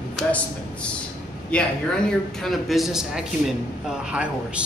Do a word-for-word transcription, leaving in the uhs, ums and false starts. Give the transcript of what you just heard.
Investments. Yeah, you're on your kind of business acumen uh, high horse.